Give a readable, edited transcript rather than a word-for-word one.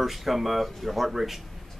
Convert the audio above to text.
Come up, their heart rate's